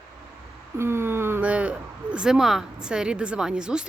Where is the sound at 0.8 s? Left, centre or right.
Right.